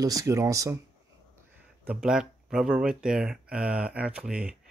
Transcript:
Looks good also. The black rubber right there actually